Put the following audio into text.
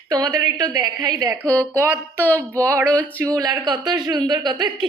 তোমাদের একটু দেখাই, দেখো কত বড় চুল আর কত সুন্দর, কত।